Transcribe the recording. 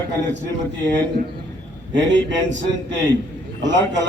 અને શ્રીમતી એની બેસન્ટે અલગ અલગ.